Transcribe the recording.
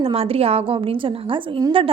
இந்த மாதிரி ஆகும் அப்படின்னு சொன்னாங்க. ஸோ இந்த